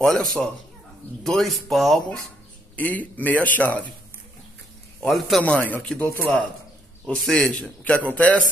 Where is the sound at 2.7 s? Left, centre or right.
Left.